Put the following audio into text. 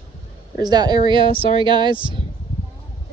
There's that area. Sorry, guys.